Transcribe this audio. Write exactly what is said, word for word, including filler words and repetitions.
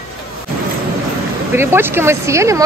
Грибочки мы съели.